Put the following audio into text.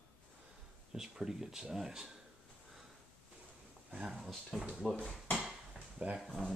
Just pretty good size. Now let's take a look back on